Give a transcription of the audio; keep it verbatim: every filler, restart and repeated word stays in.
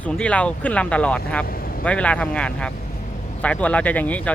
ศูนย์ที่เราขึ้นลำตลอดนะครับ ไว้เวลาทำงานครับ สายตรวจเราจะอย่างนี้เรา